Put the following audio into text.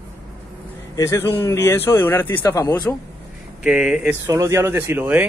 Ese es un lienzo de un artista famoso, que son los Diablos de Siloé.